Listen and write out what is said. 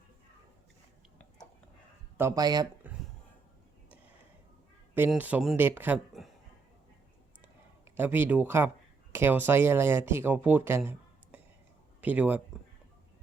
ต่อไปครับ เป็นสมเด็จครับ แล้วพี่ดูคราบแคลไซต์อะไรที่เขาพูดกัน พี่ดูครับ